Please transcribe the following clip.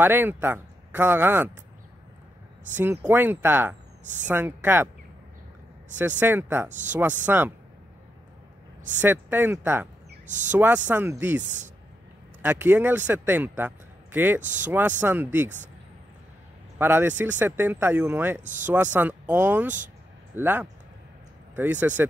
40, 40, 50, 50, 60, 60, 70, 70. Aquí en el 70, que es 70. Para decir 71 es 71, ¿la? Te dice.